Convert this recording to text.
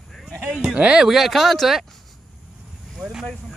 Hey, we got contact. Way to make some.